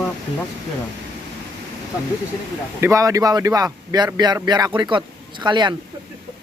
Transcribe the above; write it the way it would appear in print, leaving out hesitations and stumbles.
Gelas pira? Di bawah, di bawah, di bawah. Biar aku record sekalian.